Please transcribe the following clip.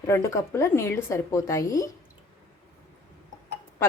2 కప్పుల నీళ్లు సరిపోతాయి.